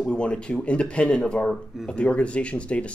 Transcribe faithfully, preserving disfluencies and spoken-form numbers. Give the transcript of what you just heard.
We wanted to, independent of our of the organization's data.